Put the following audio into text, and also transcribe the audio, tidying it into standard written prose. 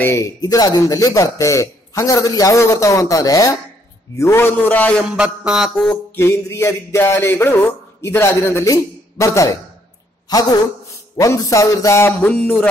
ಇದರ ಅಧೀನದಲ್ಲಿ ಬರುತ್ತೆ. ಹಂಗಾರದಲ್ಲಿ ಯಾವ್ಯಾವ ಬರ್ತಾವ ಅಂತಂದ್ರೆ 784 ಕೇಂದ್ರೀಯ ವಿದ್ಯಾಲಯಗಳು ಇದರ ಅಧೀನದಲ್ಲಿ ಬರ್ತವೆ. ಹಾಗೂ 1300.